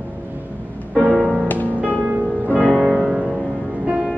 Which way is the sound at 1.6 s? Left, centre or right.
Right.